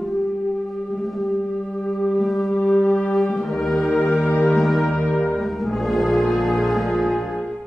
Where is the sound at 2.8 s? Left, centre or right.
Centre.